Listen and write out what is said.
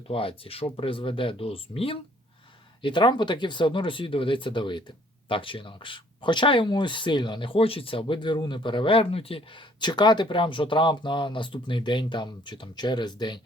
Ситуації, що призведе до змін, і Трампу таки все одно Росію доведеться давити, так чи інакше. Хоча йому сильно не хочеться, обидві руни перевернуті, чекати прям, що Трамп на наступний день там, чи там через день.